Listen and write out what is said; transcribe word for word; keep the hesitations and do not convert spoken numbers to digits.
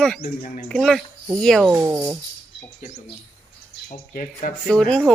ดึงยังไง ขึ้นมาเยี่ยว หกเจ็ดตรงนั้น หกเจ็ดกับ ศูนย์หก.